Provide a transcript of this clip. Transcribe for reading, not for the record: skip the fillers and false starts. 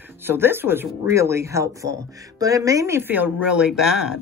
So this was really helpful, but it made me feel really bad.